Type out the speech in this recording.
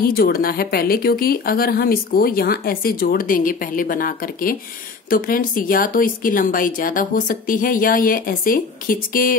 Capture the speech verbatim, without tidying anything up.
ही जोड़ना है पहले, क्योंकि अगर हम इसको यहाँ ऐसे जोड़ देंगे पहले बना करके तो फ्रेंड्स या तो इसकी लंबाई ज्यादा हो सकती है या ये ऐसे खींच के।